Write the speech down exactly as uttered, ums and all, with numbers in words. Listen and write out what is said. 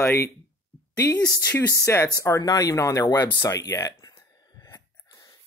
These two sets are not even on their website yet.